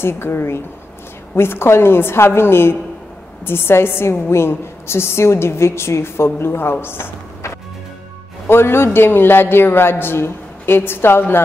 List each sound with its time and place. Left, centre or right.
0.0 s a woman's voice: left